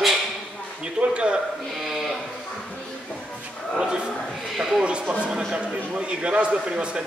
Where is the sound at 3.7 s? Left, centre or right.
Right.